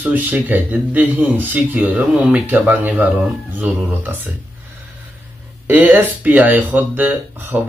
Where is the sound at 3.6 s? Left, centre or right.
Right.